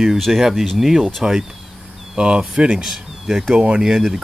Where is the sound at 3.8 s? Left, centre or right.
Centre.